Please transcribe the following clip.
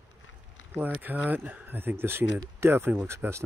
Black hot. I think this unit definitely looks best.